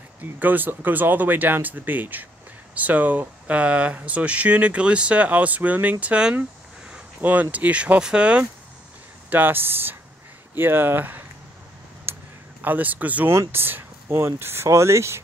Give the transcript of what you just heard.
Goes all the way down to the beach. So schöne Grüße aus Wilmington und ich hoffe, dass ihr alles gesund und fröhlich.